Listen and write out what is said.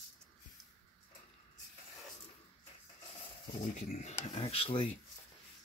We can actually